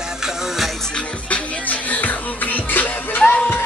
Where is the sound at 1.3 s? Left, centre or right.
Left.